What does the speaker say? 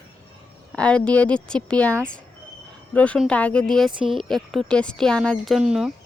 আর দিয়ে দিচ্ছি পেঁয়াজ। রসুনটা আগে দিয়েছি একটু টেস্টি আনার জন্য।